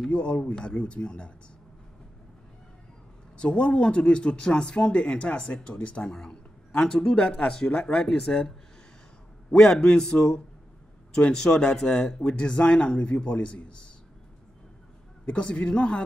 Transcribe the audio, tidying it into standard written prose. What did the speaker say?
You all will agree with me on that. So what we want to do is to transform the entire sector this time around. And to do that, as you rightly said, we are doing so to ensure that we design and review policies. Because if you do not have